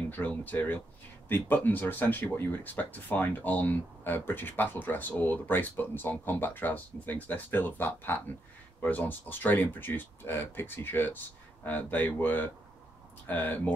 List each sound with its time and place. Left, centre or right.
0.1 s speech: left